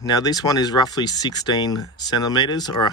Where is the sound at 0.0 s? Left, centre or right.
Centre.